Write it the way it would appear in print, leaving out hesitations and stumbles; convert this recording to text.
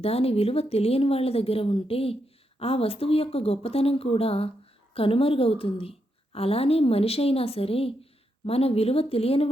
దాని విలువ తెలియని వాళ్ళ దగ్గర ఉంటే ఆ వస్తువు యొక్క గొప్పతనం కూడా కనుమరుగవుతుంది. అలానే మనిషి అయినా సరే మన విలువ తెలియని.